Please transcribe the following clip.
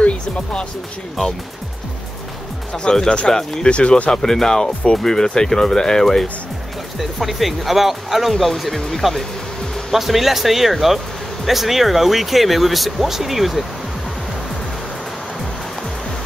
In my passing shoes. So that's that. This is what's happening now. Ford Moving are taking over the airwaves. The funny thing about how long ago was it when we come here? Must have been less than a year ago. Less than a year ago, we came here with a... What CD was it?